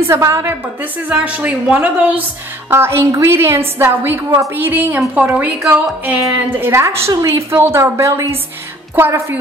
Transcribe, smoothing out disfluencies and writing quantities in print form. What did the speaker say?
About it, but this is actually one of those ingredients that we grew up eating in Puerto Rico, and it actually filled our bellies quite a few.